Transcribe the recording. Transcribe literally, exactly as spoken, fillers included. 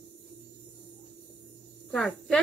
자,